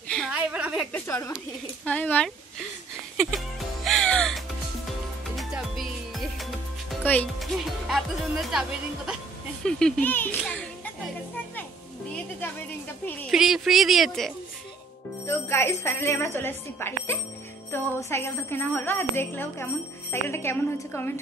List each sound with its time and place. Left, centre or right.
0.3 s a sound: centre
0.9 s speech: left
1.9 s jingle bell: left
3.2 s music: centre
7.0 s music: left
7.3 s speech: centre
9.6 s speech: centre
10.0 s jingle bell: left
12.4 s jingle bell: left
13.3 s speech: centre
15.2 s speech: left
17.6 s jingle bell: left